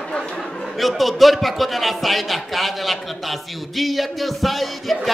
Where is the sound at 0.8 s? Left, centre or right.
Centre.